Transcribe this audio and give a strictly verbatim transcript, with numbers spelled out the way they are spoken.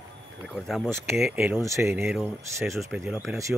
Recordamos que el once de enero se suspendió la operación.